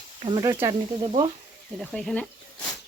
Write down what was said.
টমেটোর চাটনিতে দেবো। এই দেখো এখানে।